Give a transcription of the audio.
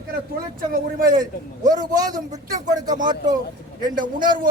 தொழிற்சங்க உரிமையை ஒருபோதும் விட்டுக் கொடுக்க மாட்டோம் என்ற உணர்வு.